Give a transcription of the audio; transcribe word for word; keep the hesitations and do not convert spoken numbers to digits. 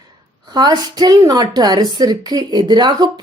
Hostel நாட்டு அரசருக்கு எதிராக.